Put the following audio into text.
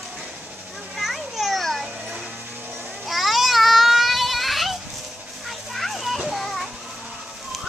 Con có rồi. Trời ơi. Con có rồi.